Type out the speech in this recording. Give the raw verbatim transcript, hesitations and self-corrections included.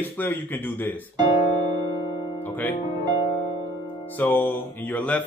Bass player, you can do this, okay? So in your left